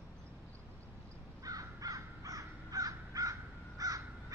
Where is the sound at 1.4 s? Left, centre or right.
Right.